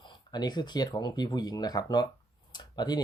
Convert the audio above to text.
อันนี้คือเคสของพี่ผู้หญิงนะครับเนาะ มาที่